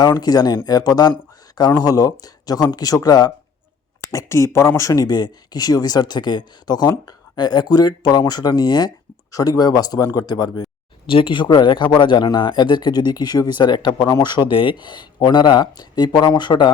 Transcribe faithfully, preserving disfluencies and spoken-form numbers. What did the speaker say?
কারণ কি জানেন? এর প্রধান কারণ হলো, যখন কৃষকরা একটি পরামর্শ নিবে কৃষি অফিসার থেকে, তখন অ্যাকুরেট পরামর্শটা নিয়ে সঠিকভাবে বাস্তবায়ন করতে পারবে। যে কৃষকরা লেখাপড়া জানে না, এদেরকে যদি কৃষি অফিসার একটা পরামর্শ দেয়, ওনারা এই পরামর্শটা।